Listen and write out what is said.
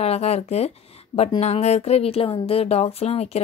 அழகாக இருக்குது. பட் நாங்கள் இருக்கிற வீட்டில் வந்து டாக்ஸ்லாம் வைக்கிற